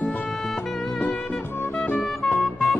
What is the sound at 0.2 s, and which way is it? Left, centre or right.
Music, centre.